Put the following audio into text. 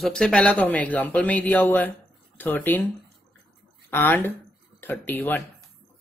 सबसे पहला तो हमें एग्जाम्पल में ही दिया हुआ है 13 एंड 31।